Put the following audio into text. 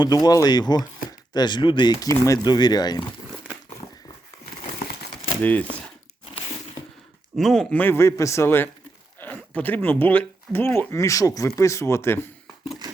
Рекомендували його теж люди, яким ми довіряємо. Дивіться. Ну, ми виписали. Потрібно було мішок виписувати.